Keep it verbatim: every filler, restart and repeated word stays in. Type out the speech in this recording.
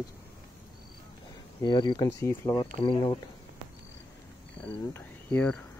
Here you can see flower coming out, and here.